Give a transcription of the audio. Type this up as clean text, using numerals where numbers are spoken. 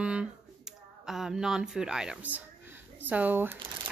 non-food items. So.